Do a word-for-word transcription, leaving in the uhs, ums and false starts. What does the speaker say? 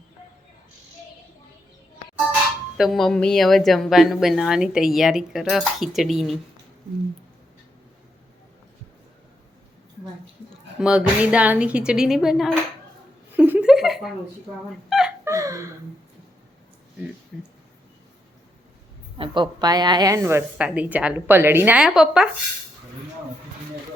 તો મમ્મી હવે જમવાનું બનાવવાની તૈયારી કરો ખીચડીની. મગની દાળની ખીચડી નહીં બનાવી? પપ્પા આયા ને વરસાદી ચાલુ, પલળીને આયા પપ્પા.